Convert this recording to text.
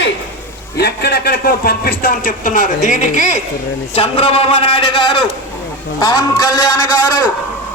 ఎక్కడెక్కడికో పంపిస్తామని చెప్తున్నారు. దీనికి చంద్రబాబు నాయుడు గారు, పవన్ కళ్యాణ్ గారు,